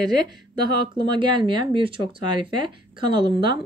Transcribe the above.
Daha aklıma gelmeyen birçok tarife kanalımdan